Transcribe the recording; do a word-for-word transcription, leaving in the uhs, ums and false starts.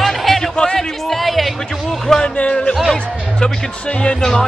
Could you possibly walk? Could you walk round there a little bit so we can see you in the light?